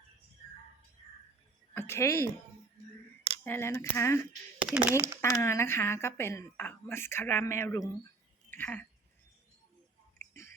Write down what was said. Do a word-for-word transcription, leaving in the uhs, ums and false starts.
โอเค ได้แล้วนะคะ ทีนี้ตานะคะก็เป็นมาสคาร่าแม่รุ้งค่ะ